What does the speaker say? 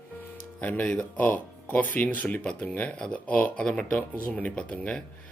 அதுமாதிரி இது ஆ காஃபின்னு சொல்லி பார்த்துங்க. அது ஆ அதை மட்டும் ஜூம் பண்ணி பார்த்துங்க.